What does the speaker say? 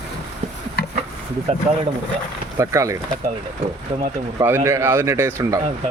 ഇത് തക്കാളിയുടെ മുറുക്ക. തക്കാളിയുടെ. തക്കാളിയുടെ ടൊമാറ്റോ മുറുക്ക. അപ്പോൾ അതിന്റെ ടേസ്റ്റ് ഉണ്ടാവും.